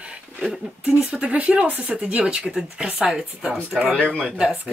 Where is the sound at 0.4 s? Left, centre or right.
Centre.